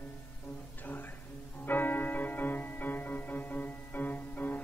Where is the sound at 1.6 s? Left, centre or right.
Left.